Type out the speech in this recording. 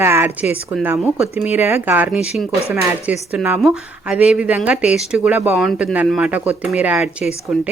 Add చేసుకుందాము. కొత్తిమీర garnishing కోసం యాడ్ చేస్తున్నాము. అదేవిధంగా టేస్ట్ కూడా బాగుంటుందన్నమాట కొత్తిమీర యాడ్ చేసుకుంటే.